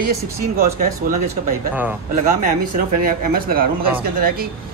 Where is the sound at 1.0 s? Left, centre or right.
Right.